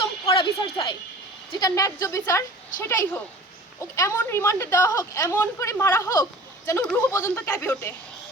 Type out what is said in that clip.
কড়া বিচার চাই, যেটা ন্যায্য বিচার সেটাই হোক। ওকে এমন রিমান্ডে দেওয়া হোক, এমন করে মারা হোক যেন রুহ পর্যন্ত কেঁপে ওঠে।